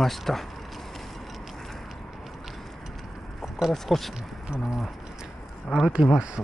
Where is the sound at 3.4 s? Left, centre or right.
Centre.